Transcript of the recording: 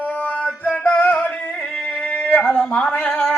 சண்டாளி. அவ மாமே.